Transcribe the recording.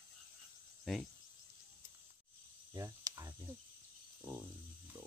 Đấy. Yeah. À, ôi, đổ.